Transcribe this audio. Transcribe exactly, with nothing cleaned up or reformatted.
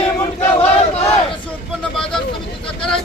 कृषी उत्पन्न बाजार समितीचं करायचं.